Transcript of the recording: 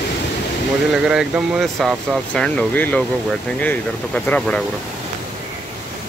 मुझे लग रहा है एकदम मुझे साफ साफ सैंड होगी, लोग बैठेंगे। इधर तो कचरा पड़ा पूरा।